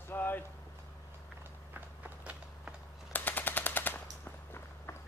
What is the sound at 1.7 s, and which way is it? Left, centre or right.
Walk, centre.